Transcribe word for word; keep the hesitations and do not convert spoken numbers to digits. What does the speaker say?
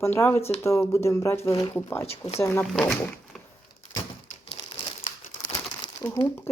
Понравится, то будемо брати велику пачку. Це на пробу. Губки.